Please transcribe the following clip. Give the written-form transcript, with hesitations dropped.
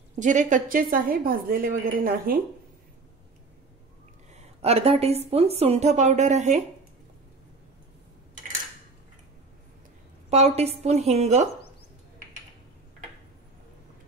जिरे कच्चेच आहे, भाजलेले वगैरे नाही. अर्धा टीस्पून सुंठ पावडर आहे. पाव टीस्पून हिंग.